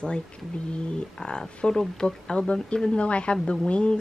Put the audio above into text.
Like the photo book album, even though I have the wings.